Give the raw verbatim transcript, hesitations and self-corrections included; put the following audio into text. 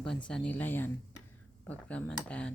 Bansa nila yan. Pagkamantan.